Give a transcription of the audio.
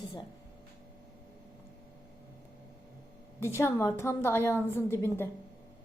Size. Diken var tam da ayağınızın dibinde.